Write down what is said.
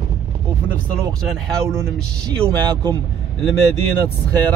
وفي نفس الوقت غنحاولوا نمشيو معكم لمدينة الصخيرات.